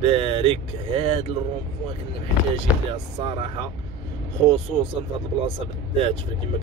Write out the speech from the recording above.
بارك. هاد ال rond-point كنا محتاجين ليها الصراحة، خصوصا في هاد البلاصة بالذات. فكما.